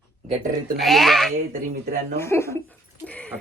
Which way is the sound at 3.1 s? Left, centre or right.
Centre.